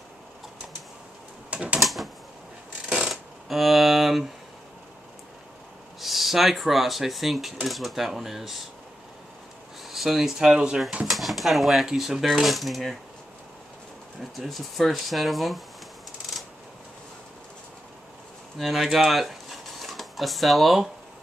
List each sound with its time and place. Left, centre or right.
1.5 s a sound: right
1.8 s typewriter: centre
3.1 s a sound: centre
5.9 s speech: centre
9.8 s speech: centre
11.1 s speech: centre
14.3 s speech: centre
18.6 s speech: centre